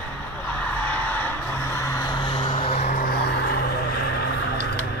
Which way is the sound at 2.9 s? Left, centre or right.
Left.